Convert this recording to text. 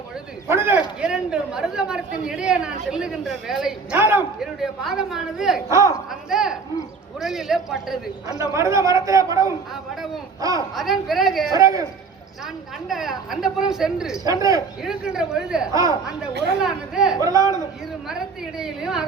பொழுது இரண்டு மருத மரத்தின் இடையே நான் செல்லுகின்ற வேலை நேரம் என்னுடைய பாதமானது அந்த உரலிலே பட்டது. அந்த மருத மரத்திலே படவும். படவும். அதன் பிறகு நான் அந்த புறம் சென்று இருக்கின்ற பொழுது அந்த உரலானது இரு மரத்து இடையிலும்.